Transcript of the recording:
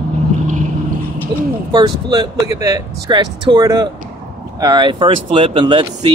Ooh, first flip, look at that. Scratched, tore it up. All right, first flip, and let's see.